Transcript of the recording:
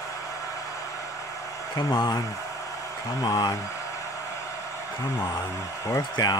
Come on. Come on. Come on. Fourth down.